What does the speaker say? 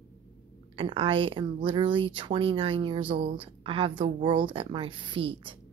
And I am literally 29 years old. I have the world at my feet.